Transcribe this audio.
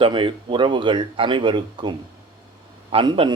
தமிழ் உறவுகள் அனைவருக்கும் அன்பன்.